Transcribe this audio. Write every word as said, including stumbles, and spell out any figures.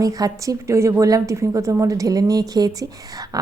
আমি খাচ্ছি, ওই যে বললাম টিফিন কৌটোর মধ্যে ঢেলে নিয়ে খেয়েছি।